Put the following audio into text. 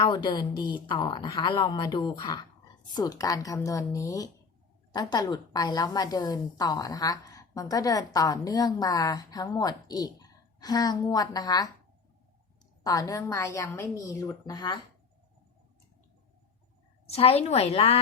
เดินดีต่อนะคะ ลองมาดูค่ะ สูตรการคำนวณนี้ ตั้งแต่หลุดไปแล้วมาเดินต่อนะคะ มันก็เดินต่อเนื่องมาทั้งหมดอีก 5 งวดนะคะ ต่อเนื่องมายังไม่มีหลุดนะคะ ใช้หน่วยล่าง